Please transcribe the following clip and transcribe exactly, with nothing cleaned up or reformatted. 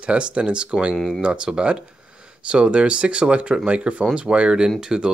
Test, and it's going not so bad. So there's six electret microphones wired into those.